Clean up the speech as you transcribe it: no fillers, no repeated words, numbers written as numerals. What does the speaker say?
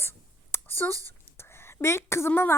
Sus. Büyük kızıma.